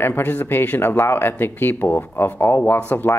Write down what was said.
And participation of Lao ethnic people of all walks of life.